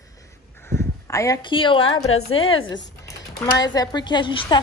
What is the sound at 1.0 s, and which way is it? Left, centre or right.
A woman's voice, centre.